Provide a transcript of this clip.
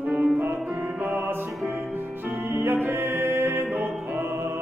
たくましく日焼けの。